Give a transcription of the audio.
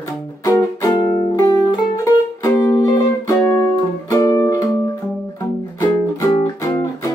(no speech)